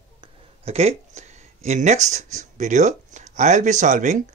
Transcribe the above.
Okay, in next video I'll be solving